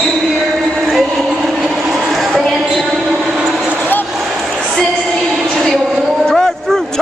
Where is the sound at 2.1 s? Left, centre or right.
Centre.